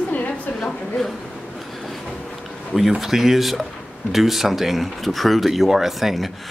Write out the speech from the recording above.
In an episode of Doctor Who. Will you please do something to prove that you are a thing?